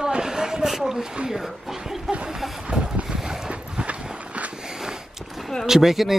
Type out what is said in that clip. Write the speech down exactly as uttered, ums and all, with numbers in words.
Well, I could bring it up over here. Did you make it any